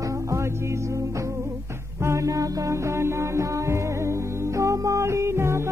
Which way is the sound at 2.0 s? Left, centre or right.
Right.